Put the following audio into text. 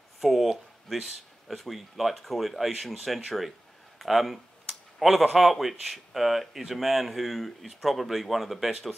For this, as we like to call it, Asian century. Oliver Hartwich is a man who is probably one of the best.